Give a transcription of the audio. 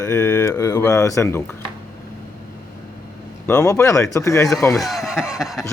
Über Sendung. No opowiadaj, co ty miałeś za pomysł?